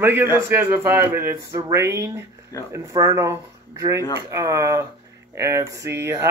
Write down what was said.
I'm gonna give this guy a 5, and it's the Reign Inferno drink. And it's the